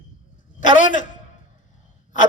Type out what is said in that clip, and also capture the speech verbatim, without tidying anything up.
कारण.